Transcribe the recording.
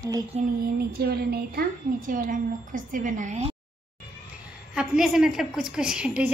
लेकिन ये नीचे वाला नहीं था, नीचे वाला हम लोग खुद से बनाए हैं अपने से, मतलब कुछ कुछ डिजाइन।